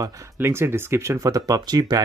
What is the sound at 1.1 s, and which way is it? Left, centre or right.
Speech, right.